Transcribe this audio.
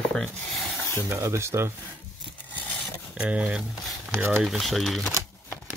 Different than the other stuff. And here, I'll even show you.